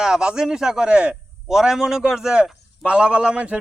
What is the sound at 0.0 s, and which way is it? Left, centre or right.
A man's voice, centre.